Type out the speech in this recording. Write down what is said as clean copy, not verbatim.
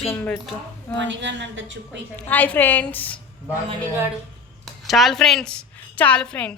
పెట్టు. మణిగానంట చుప్పి. Hi friends. మణిగాడు. చాలు friends, చాలు ఫ్రెండ్స్.